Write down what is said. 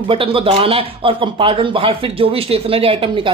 Button को दबाना है और कंपार्टमेंट बाहर फिर जो भी स्टेशनरी आइटम निकाल।